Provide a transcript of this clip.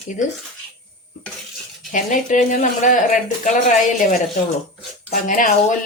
ഇത് ഹെന്ന ഇട്ട് കഴിഞ്ഞാൽ നമ്മുടെ റെഡ് കളറായല്ലേ വരത്തുള്ളൂ. അപ്പം അങ്ങനെ ആവുമല്ലോ.